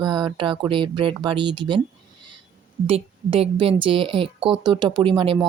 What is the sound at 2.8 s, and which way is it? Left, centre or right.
Speech, right.